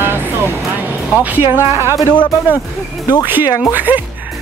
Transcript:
ส่งให้ อ๋อเขียงนะเอาไปดูแล้วแป๊บนึงดูเขียงไว้